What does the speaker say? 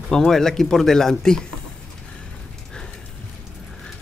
Vamos a verla aquí por delante.